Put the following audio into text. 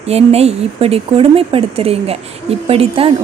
என்னை இப்படி கொடுமைப்படுத்துறீங்க, இப்படித்தான்.